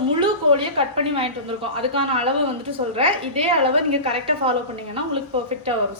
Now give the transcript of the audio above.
முழு கோழியை கட் பண்ணி வாங்கிட்டு வந்திருக்கோம். அதுக்கான அளவு வந்துட்டு சொல்கிறேன். இதே அளவை நீங்கள் கரெக்டாக ஃபாலோ பண்ணீங்கன்னா உங்களுக்கு பர்ஃபெக்டாக வரும்.